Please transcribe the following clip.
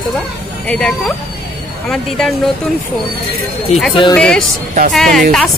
এই দেখো আমার দিদার নতুন ফোন, এখন বেশ হ্যাঁ টাচ।